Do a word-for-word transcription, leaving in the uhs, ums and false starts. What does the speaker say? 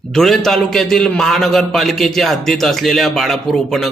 धुळे तालुक्यातील महानगरपालिकेच्या हद्दीत असलेल्या बाळापूर उपनगर.